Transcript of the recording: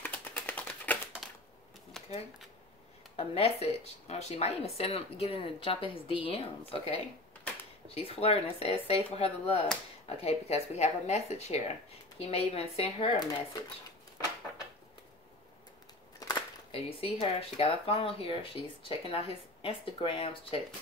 Okay. A message. Oh, she might even send him, get in and jump in his DMs, okay? She's flirting. It says safe for her to love. Okay, because we have a message here. He may even send her a message. And you see her, she got a phone here. She's checking out his Instagrams,